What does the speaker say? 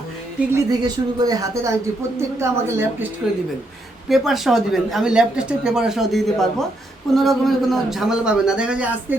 টিকলি থেকে শুরু করে হাতের আংটি প্রত্যেকটা আমাকে ল্যাব টেস্ট করে দিবেন, পেপার সহ দিবেন। আমি ল্যাব টেস্টের পেপার সহ দিয়ে দিতে পারবো, কোনো রকমের কোনো ঝামেলা পাবেন না। দেখা যায় আজকে।